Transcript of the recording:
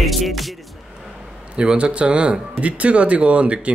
이번 착장은 니트 가디건 느낌.